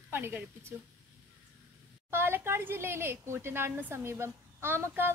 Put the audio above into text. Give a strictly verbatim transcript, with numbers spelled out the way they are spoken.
പണികഴിപ്പിച്ചു. പാലക്കാട് ജില്ലയിലെ കൂറ്റനാടിനു സമീപം ആമക്കാവ്.